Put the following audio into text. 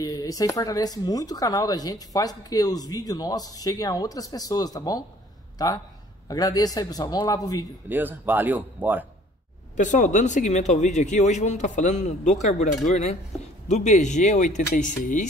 Isso aí fortalece muito o canal da gente, faz com que os vídeos nossos cheguem a outras pessoas, tá bom? Tá? Agradeço aí, pessoal. Vamos lá pro vídeo. Beleza? Valeu, bora. Pessoal, dando seguimento ao vídeo aqui, hoje vamos estar falando do carburador, né? Do BG86.